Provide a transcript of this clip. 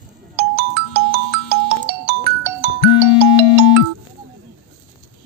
(no speech)